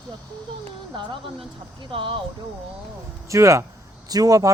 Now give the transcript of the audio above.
야, 풍선은 날아가면 잡기가 어려워. 지호야, 지호가.